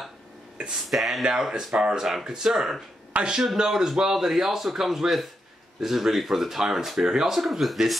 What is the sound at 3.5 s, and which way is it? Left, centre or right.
Speech, centre.